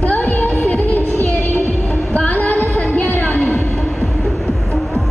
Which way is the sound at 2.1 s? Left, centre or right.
Left.